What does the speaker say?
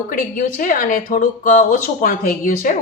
ઉકળી ગયું છે અને થોડુંક ઓછું પણ થઈ ગયું છે.